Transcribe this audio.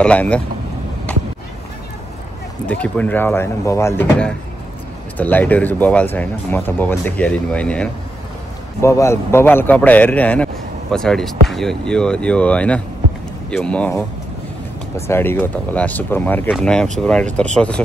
होइन त देखि पनि रह होला होइन, बबाल देखिरह। यस्तो लाइटहरू चाहिँ बबाल छ होइन, म त बबाल देखिहालिनु भयो नि होइन। बबाल बबाल कपडा हेरेर होइन, पछाडि यो यो यो होइन, यो म हो। पछाडिको तपाईँलाई सुपर मार्केट, नयाँ सुपर मार्केट, तर सस्तो।